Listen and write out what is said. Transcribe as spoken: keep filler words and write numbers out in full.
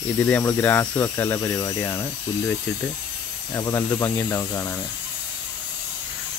ഇതിൽ നമ്മൾ ഗ്രാസ് വെക്കാനുള്ള പരിപാടിയാണ്, പുല്ല് വെച്ചിട്ട്. അപ്പോൾ നല്ലൊരു ഭംഗിയുണ്ടാവും കാണാൻ.